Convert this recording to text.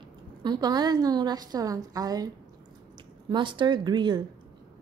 Ang pangalan ng restaurant ay Master Grill.